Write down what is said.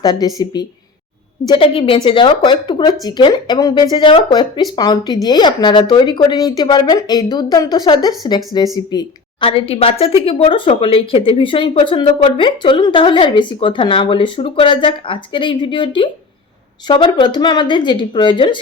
তার রেসিপি, যেটা কি বেঁচে যাওয়া কয়েক টুকরো চিকেন এবং বেঁচে যাওয়া কয়েক পিস পাউরুটি দিয়েই আপনারা তৈরি করে নিতে পারবেন এই দুর্দান্ত স্বাদের স্ন্যাক্স রেসিপি। আর এটি বাচ্চা থেকে বড় সকলেই খেতে ভীষণই পছন্দ করবে। চলুন তাহলে আর বেশি কথা না বলে শুরু করা যাক আজকের এই ভিডিওটি। সবার প্রথমে আমাদের যেটি প্রয়োজন